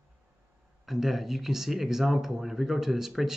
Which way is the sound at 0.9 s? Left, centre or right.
Centre.